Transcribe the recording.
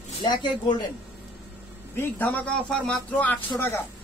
ব্ল্যাকে golden, big ধামাকা offer, মাত্র 800 টাকা।